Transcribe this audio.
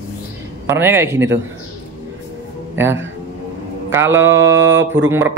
Warnanya kayak gini tuh. Ya. Kalau burung merpati